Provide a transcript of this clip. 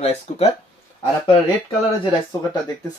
Rice cooker. আর আপনারা red কালারের যে রাইস কুকারটা দেখতেছেন।